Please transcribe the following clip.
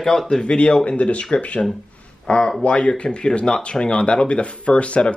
Check out the video in the description, why your computer's not turning on. That'll be the first set of